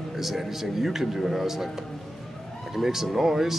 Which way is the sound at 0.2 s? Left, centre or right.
Centre.